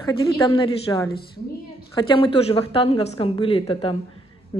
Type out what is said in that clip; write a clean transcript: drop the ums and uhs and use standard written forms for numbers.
Ходили там, наряжались. Нет. Хотя мы тоже в Вахтанговском были, это там.